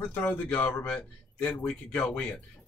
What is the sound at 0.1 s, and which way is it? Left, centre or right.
Speech, centre.